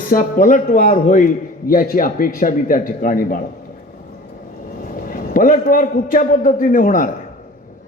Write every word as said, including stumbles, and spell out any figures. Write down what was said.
पलटवार होईल याची अपेक्षा मी त्या ठिकाणी बाळगतो. पलटवार कुठच्या पद्धतीने होणार आहे?